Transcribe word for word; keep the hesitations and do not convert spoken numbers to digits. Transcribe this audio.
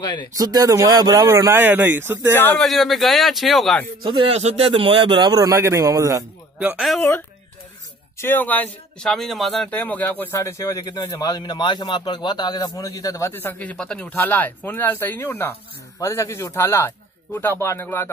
सुत्ते तो मोया बराबर होना है नहीं सुत्ते चार बजे में गए हैं छह हो गए। सुत्ते सुत्ते तो मोया बराबर होना कि नहीं मोहम्मद साहब? ए वो छह हो गए, शामी नमाज का टाइम हो गया कोई साढ़े छह बजे। कितने बजे नमाज नमाज शमाज पढ़ के बाद आगे फोन किया तो बात किसी पता नहीं उठा ला है, फोन नाल सही नहीं उठना, बात किसी उठा ला है, उठा बाहर निकला।